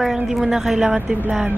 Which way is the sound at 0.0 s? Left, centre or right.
Centre.